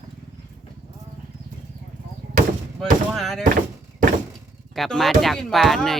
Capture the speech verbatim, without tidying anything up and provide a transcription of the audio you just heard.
เบอร์โทรหาเด้อ กลับมาจากป่าห